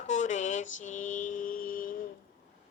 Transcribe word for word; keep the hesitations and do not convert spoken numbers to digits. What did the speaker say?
పురేశీ.